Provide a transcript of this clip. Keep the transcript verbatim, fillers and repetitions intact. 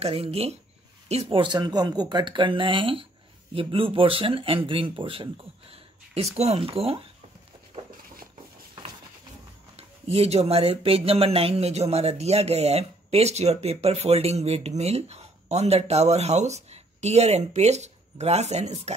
करेंगे, इस पोर्शन को हमको कट करना है, ये blue portion and green portion को। इसको हमको ये जो हमारे page number nine में जो हमारा दिया गया है, paste your paper folding windmill on the tower house, tear and paste grass and sky.